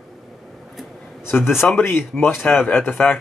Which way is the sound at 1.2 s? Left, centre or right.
Left.